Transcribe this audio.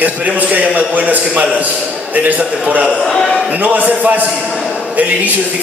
Esperemos que haya más buenas que malas en esta temporada. No va a ser fácil, el inicio es difícil.